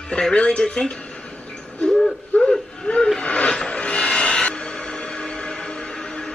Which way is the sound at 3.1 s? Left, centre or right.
Left.